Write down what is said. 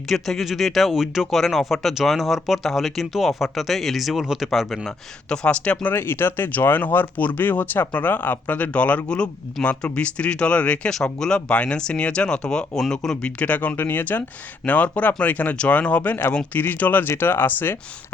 Bitget থেকে যদি এটা উইথড্র করেন অফারটা জয়েন হওয়ার পর, তাহলে কিন্তু অফারটাতে এলিজিবল হতে পারবেন না। তো ফার্স্টে আপনারা এটাতে জয়েন হওয়ার পূর্বেই হচ্ছে আপনারা আপনাদের ডলারগুলো মাত্র $20-30 রেখে সবগুলো বাইন্যান্সে নিয়ে যান অথবা অন্য কোনো বিটগেট অ্যাকাউন্টে নিয়ে যান। নেওয়ার পরে আপনারা এখানে জয়েন হবেন এবং $30 যেটা আছে।